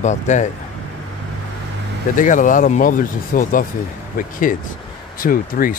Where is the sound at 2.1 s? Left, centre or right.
Left.